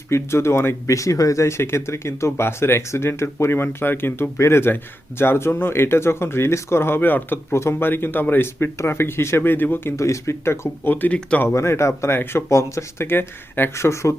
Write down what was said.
Speed যদি অনেক বেশি হয়ে যায় সেক্ষেত্রে কিন্তু বাসের অ্যাক্সিডেন্টের পরিমাণটা কিন্তু বেড়ে যায়। যার জন্য এটা যখন রিলিজ করা হবে, অর্থাৎ প্রথমবারই কিন্তু আমরা স্পিড ট্রাফিক হিসেবেই দিব, কিন্তু স্পিডটা খুব অতিরিক্ত হবে না। এটা আপনারা 150 থেকে 170।